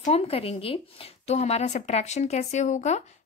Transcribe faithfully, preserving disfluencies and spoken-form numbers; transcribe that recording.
Perform करेंगे तो हमारा सब्ट्रैक्शन कैसे होगा?